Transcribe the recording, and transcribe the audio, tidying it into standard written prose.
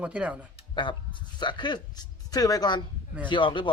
วดที่แล้วนะ นะครับคือซื้อไปก่อน แม่น สิออกหรือบ่